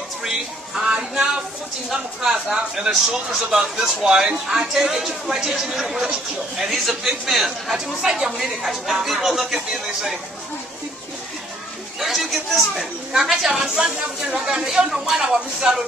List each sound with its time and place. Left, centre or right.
0.2 s a sound: centre
0.9 s speech: centre
12.0 s speech: centre